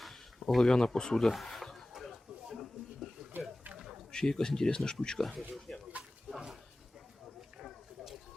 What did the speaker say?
Олов'яна посуда. Ще якась інтересна штучка.